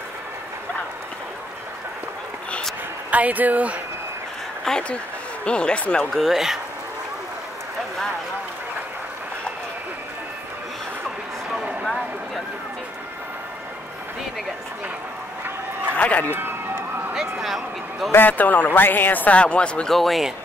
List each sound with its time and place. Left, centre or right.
3.1 s speech: right
4.7 s speech: centre
6.0 s speech: centre
16.0 s a man's voice: left
16.3 s vehicle: right
17.1 s vehicle: centre
18.1 s a man's voice: left
19.9 s speech: centre